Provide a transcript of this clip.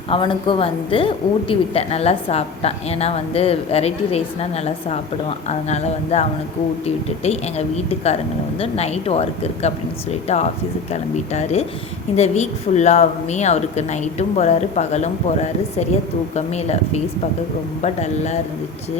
அவனுக்கும் வந்து ஊட்டி விட்டேன், நல்லா சாப்பிட்டான். ஏன்னா வந்து வெரைட்டி ரைஸ்னால் நல்லா சாப்பிடுவான். அதனால் வந்து அவனுக்கு ஊட்டி விட்டுட்டு எங்கள் வீட்டுக்காரங்களை வந்து நைட் ஒர்க் இருக்குது அப்படின்னு சொல்லிட்டு ஆஃபீஸுக்கு கிளம்பிட்டார். இந்த வீக் ஃபுல்லாகவுமே அவருக்கு நைட்டும் போகிறாரு, பகலும் போகிறாரு. சரியாக தூக்கமே இல்லை. ஃபேஸ் பார்க்க ரொம்ப டல்லாக இருந்துச்சு.